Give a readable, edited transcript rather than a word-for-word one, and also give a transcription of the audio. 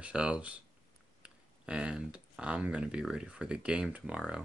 Ourselves, and I'm going to be ready for the game tomorrow.